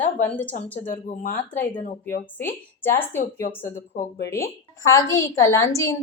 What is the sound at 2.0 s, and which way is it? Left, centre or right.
A woman's voice, centre.